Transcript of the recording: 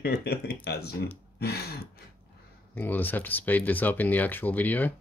It really hasn't. I think we'll just have to speed this up in the actual video.